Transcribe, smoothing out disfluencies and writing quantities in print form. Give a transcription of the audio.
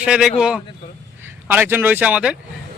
সে দেখবো আরেকজন রয়েছে আমাদের।